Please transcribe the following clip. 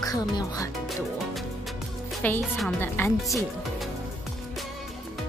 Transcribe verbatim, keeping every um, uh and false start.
客没有很多，非常的安静。